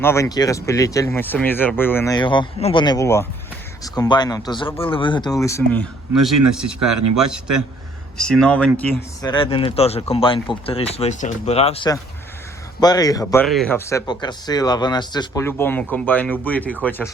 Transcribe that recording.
Новенький розпилитель, ми самі зробили на його, ну бо не було з комбайном, то зробили, виготовили самі. Ножі на січкарні, бачите, всі новенькі. Зсередини теж комбайн, повторюсь, весь розбирався. Барига, барига все покрасила, вона ж це ж по-любому комбайн убитий, хоче.